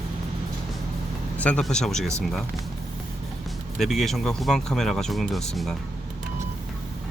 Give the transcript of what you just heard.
센터 fascia 보시겠습니다. 내비게이션과 후방 카메라가 적용되었습니다.